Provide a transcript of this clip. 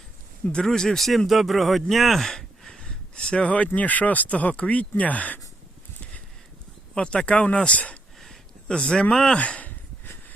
Друзі, всім доброго дня. Сьогодні 6 квітня. Отака у нас зима.